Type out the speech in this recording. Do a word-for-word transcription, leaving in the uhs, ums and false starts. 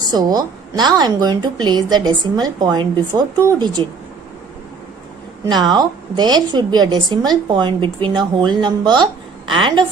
So now I am going to place the decimal point before two digits. Now there should be a decimal point between a whole number and a